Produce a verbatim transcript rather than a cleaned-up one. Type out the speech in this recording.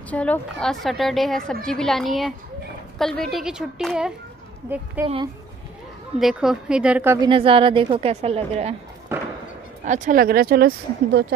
चलो आज सैटरडे है, सब्जी भी लानी है, कल बेटे की छुट्टी है, देखते हैं। देखो इधर का भी नज़ारा देखो कैसा लग रहा है, अच्छा लग रहा है। चलो दो चार।